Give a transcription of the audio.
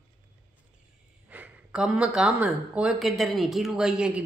काम काम, कोई कदर नहीं थी लुगाइयां की।